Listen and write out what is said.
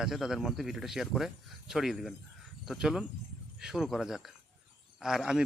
আছে তাদের মধ্যে ভিডিওটা শেয়ার করে ছড়িয়ে দিবেন। তো চলুন শুরু করা যাক। আর আমি